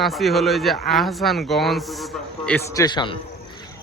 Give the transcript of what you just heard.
আছি হলো এই যে আহসানগঞ্জ স্টেশন।